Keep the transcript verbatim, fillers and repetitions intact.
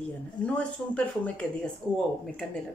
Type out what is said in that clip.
No es un perfume que digas, wow, me cambia la